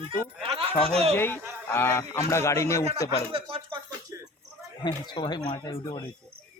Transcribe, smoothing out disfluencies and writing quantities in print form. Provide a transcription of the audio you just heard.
কিন্তু সহজেই আমরা গাড়ি নিয়ে উঠতে পারবো। সবাই মাথায় উঠে পড়েছে।